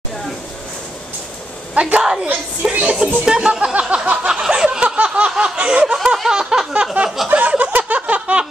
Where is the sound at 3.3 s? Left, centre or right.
Centre.